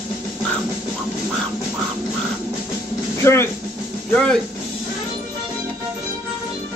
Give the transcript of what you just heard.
Drake! Drake!